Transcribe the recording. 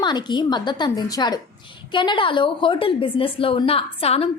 మద్దతు అందించాడు. కెనడాలో హోటల్ బిజినెస్లో ఉన్న సానం.